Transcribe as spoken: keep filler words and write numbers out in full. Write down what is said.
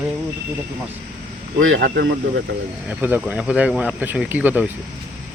ওই হাতের মধ্যে ব্যথা লাগে। এফোদা এফোদা আপনার সঙ্গে কি কথা হয়েছে?